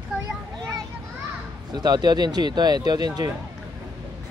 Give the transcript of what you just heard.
石头丢进去，对，丢进去。